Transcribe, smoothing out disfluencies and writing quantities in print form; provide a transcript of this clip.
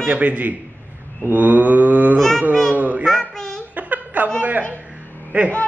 Ya Benji. Ya. Kamu kayak.